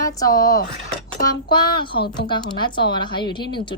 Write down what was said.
จอ ความกว้างของตรงกลางของหน้าจอนะคะ อยู่ที่